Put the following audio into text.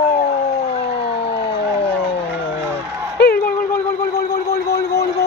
El gol, gol, gol, gol, gol, gol, gol, gol, gol, gol.